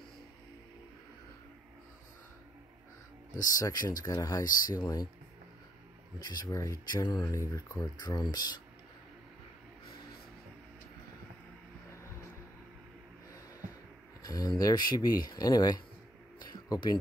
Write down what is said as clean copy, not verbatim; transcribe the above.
This section's got a high ceiling, which is where I generally record drums. And there she be. Anyway, hope you enjoy.